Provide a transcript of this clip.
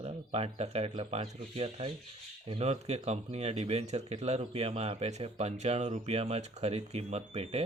બરાબર? 5% એટલે 5 રૂપિયા થાય. એનો અર્થ કે કંપની આ ડિબેન્ચર કેટલા રૂપિયામાં આપે છે? 95 રૂપિયામાં જ ખરીદ કિંમત પેટે.